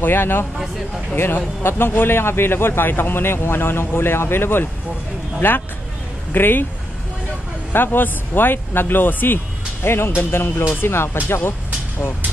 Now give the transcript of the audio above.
Kuya, no? Yes, sir. Ayun, oh. Tatlong kulay ang available. Pakita ko muna yung kung ano-anong kulay ang available. Black, gray, tapos white na glossy. Ayun, oh, ang ganda ng glossy, mga kapadyak, oh. Oh.